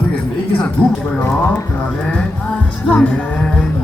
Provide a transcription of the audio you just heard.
되겠습니다. 인기상 두 번고요. 그 다음에 아, 축하합니다. 네.